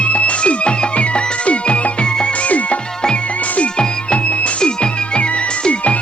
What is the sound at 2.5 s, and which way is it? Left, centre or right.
Music, left.